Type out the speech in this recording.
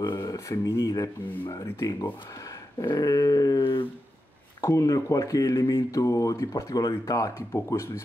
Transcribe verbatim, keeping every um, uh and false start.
eh, femminile, mh, ritengo, eh, con qualche elemento di particolarità, tipo questo.